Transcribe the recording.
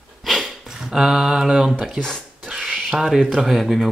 Ale on tak jest szary, trochę jakby miał